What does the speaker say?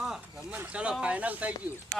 રમણ, ચલો, ફાઇનલ થઈ ગયું.